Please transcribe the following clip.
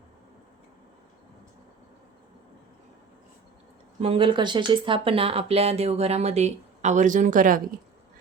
मंगल कलशाची स्थापना आपल्या देवघरामध्ये आवर्जून करावी.